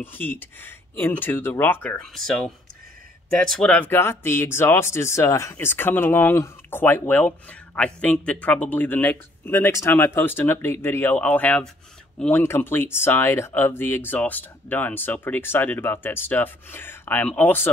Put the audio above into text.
Heat into the rocker. So that's what I've got. The exhaust is coming along quite well. I think that probably the next time I post an update video, I'll have one complete side of the exhaust done. So pretty excited about that stuff. I am also